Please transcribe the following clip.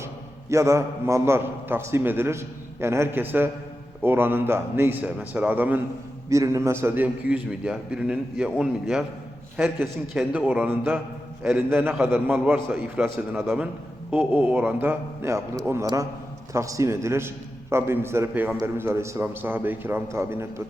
Ya da mallar taksim edilir. Yani herkese oranında neyse, mesela adamın birinin mesela diyelim ki 100 milyar, birinin ya 10 milyar, herkesin kendi oranında elinde ne kadar mal varsa iflas eden adamın o oranda ne yapılır? Onlara taksim edilir. Rabbim bizlere Peygamberimiz Aleyhisselam, sahabe-i kiram, tabi'in, etbe.